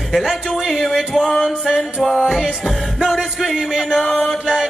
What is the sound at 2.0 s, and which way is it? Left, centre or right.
Music, centre.